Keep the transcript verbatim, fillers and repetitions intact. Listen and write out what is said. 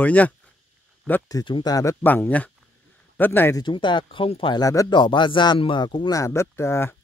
Nhá. Đất thì chúng ta đất bằng nhá. Đất này thì chúng ta không phải là đất đỏ ba gian mà cũng là đất uh,